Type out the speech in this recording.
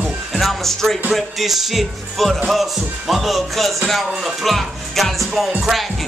And I'ma straight rep this shit for the hustle. My little cousin out on the block got his phone cracking.